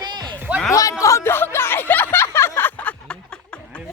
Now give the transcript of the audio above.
อ้วนกลมทุกไหน